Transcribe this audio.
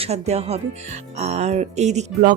প্রসাদ দেওয়া হবে। আর এই দিক ব্লগ।